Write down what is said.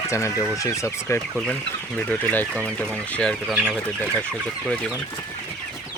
চ্যানেলটি অবশ্যই সাবস্ক্রাইব করবেন, ভিডিওটি লাইক, কমেন্ট এবং শেয়ার করে অন্য ভাইদের দেখার সুযোগ করে দিবেন।